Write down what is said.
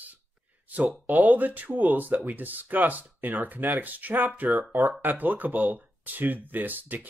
So all the tools that we discussed in our kinetics chapter are applicable to this decay.